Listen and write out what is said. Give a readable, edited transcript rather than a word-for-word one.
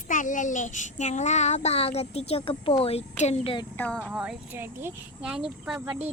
സ്ഥലല്ലേ, ഞങ്ങൾ ആ ഭാഗത്തേക്കൊക്കെ പോയിട്ടുണ്ട് കേട്ടോ ഓൾറെഡി. ഞാനിപ്പോൾ ഇവിടെ.